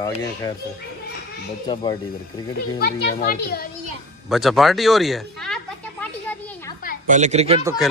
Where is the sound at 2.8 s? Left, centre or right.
Left.